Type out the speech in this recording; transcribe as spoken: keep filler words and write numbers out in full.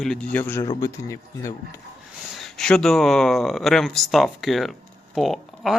Вигляді я вже робити не буду. Щодо рем-вставки по.